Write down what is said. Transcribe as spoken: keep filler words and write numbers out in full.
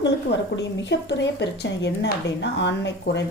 ஆண்களுக்கு வரக்கூடிய மிகப்பெரிய பிரச்சனை என்ன அப்படின்னா ஆண்மை குறைவு.